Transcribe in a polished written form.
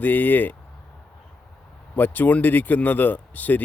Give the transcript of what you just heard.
വച്ചുകൊണ്ടിരിക്കുന്നത് ശരി.